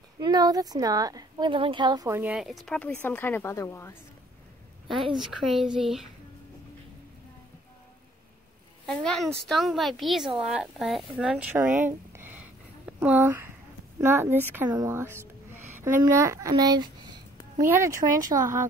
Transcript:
No, that's not. We live in California. It's probably some kind of other wasp. That is crazy. I've gotten stung by bees a lot, but not tarantula. Well, not this kind of wasp. And I'm not, and I've, we had a tarantula hawk.